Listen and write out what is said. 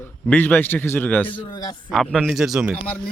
20-22টা খেজুরের গাছ। খেজুরের গাছ ছিল। আপনার নিজের জমি? আমার।